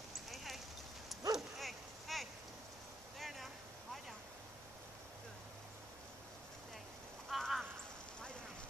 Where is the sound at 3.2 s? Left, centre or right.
Centre.